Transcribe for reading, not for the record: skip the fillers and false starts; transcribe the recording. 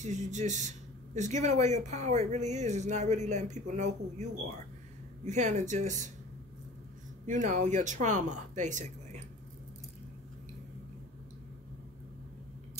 You just, it's giving away your power. It really is. It's not really letting people know who you are. You kind of just, you know, your trauma, basically.